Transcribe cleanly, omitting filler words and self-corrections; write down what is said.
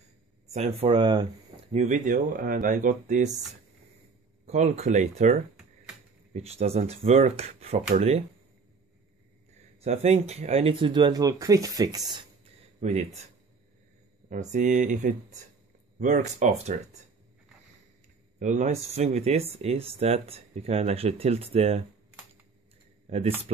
It's time for a new video, and I got this calculator which doesn't work properly. So I think I need to do a little quick fix with it and see if it works after it. The nice thing with this is that you can actually tilt the display.